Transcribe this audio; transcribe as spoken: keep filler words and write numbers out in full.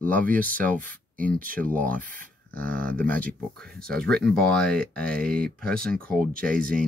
Love Yourself Into Life, uh, the Magic Book. So it's written by a person called Jayzeen.